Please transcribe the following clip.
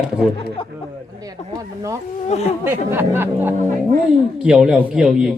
พุ่น แดดฮ้อนมันเนาะ โอ้ย เกี่ยวแล้วเกี่ยวอีก